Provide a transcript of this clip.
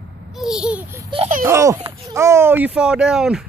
Oh, oh, you fall down.